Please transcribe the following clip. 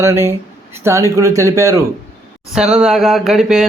స్థానికులు తెలిపారు. సరదాగా గడిపే.